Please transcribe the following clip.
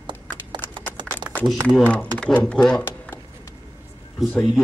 Mheshimiwa Mkuu wa Mkoa, tusaidie.